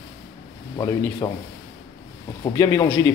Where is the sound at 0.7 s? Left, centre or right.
Centre.